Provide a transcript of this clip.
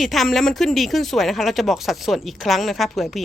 ทำแล้วมันขึ้นดีขึ้นสวยนะคะ เราจะบอกสัดส่วนอีกครั้งนะคะเผื่อผู้